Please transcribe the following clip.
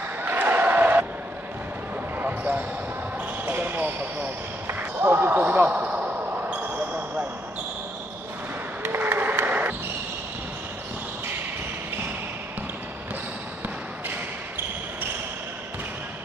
Babcia. Darmowa znowu. Chodzi do Winowcy.